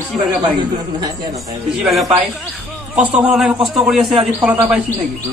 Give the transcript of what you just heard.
বেছিভাগে পায়, কিন্তু বেছিভাগে পায়। কষ্ট ফল নাই, কষ্ট কৰি আছে, আজি ফল এটা পাইছে নেকি?